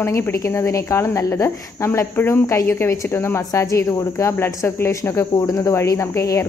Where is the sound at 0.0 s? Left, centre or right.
Left.